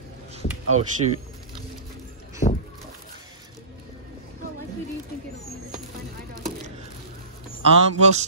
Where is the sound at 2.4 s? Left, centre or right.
Left.